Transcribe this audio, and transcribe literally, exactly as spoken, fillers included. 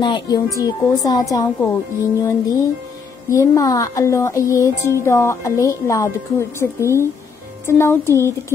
ယုံကြည်ကိုးစားကြောင်းကိုရည်ညွှန်းသည်။ယင်းမှာအလွန်အရေးကြီးသောအလေ့အလာတစ်ခုဖြစ်သည်။ကျွန်ုပ်သည်သခ